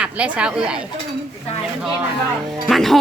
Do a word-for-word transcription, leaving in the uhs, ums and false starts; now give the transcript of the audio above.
และสาวเอื่อย มัน